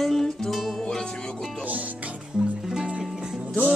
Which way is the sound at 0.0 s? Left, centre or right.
Centre.